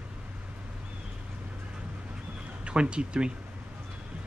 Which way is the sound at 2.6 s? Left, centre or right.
Right.